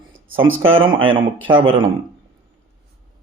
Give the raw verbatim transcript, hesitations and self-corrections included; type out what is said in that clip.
సంస్కారం ఆయన ముఖ్యాభరణం.